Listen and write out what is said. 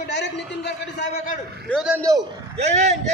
Direct Nitin Gadkari साहेबाकडे निवेदन देऊ. जय हिंद.